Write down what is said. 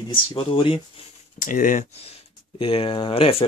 Dissipatori. Reference.